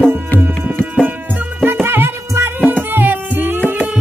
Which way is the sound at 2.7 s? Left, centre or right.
Right.